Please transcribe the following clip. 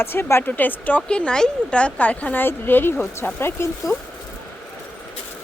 আছে, বাট ওটা স্টকে নাই, ওটা কারখানায় রেডি হচ্ছে। আপনারা কিন্তু।